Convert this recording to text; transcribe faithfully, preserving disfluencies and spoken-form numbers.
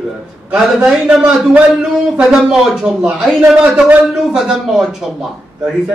قال فأينما تولوا فثم وجه الله، أينما تولوا فثم وجه الله. That he said.